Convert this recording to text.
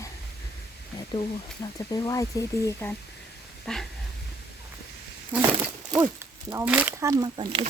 เดี๋ยวดูเราจะไปไหว้เจดีย์กัน ไป อุ้ย เรามุดถ้ำมาก่อน